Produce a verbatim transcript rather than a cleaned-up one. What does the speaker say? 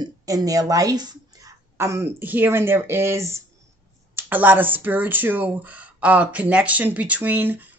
In their life. I'm hearing there is a lot of spiritual uh, connection between.